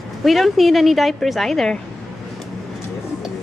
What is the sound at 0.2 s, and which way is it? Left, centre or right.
Speech, centre.